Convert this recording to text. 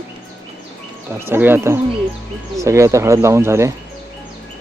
तर सगळे आता हळद लावून झाले.